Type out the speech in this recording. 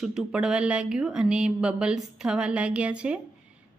છૂટું પડવા લાગ્યું અને બબલ્સ થવા લાગ્યા છે.